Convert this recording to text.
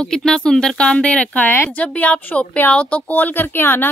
कितना सुंदर काम दे रखा है। जब भी आप शॉप पे आओ तो कॉल करके आना।